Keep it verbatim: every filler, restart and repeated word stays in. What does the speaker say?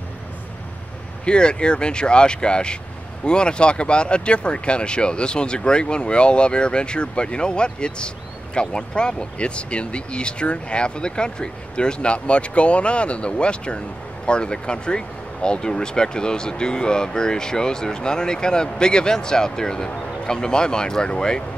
Here at AirVenture Oshkosh, we want to talk about a different kind of show. This one's a great one. We all love AirVenture, but you know what? It's got one problem. It's in the eastern half of the country. There's not much going on in the western part of the country. All due respect to those that do uh, various shows, there's not any kind of big events out there that come to my mind right away.